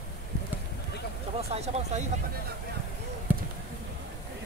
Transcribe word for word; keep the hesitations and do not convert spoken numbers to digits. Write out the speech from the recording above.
Deixa a bola sair, deixa a bola sair, rapaz.